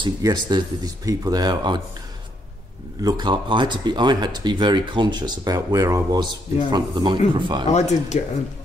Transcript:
Yes, there's these people there. I'd look up. I had to be very conscious about where I was in front of the microphone. I did get a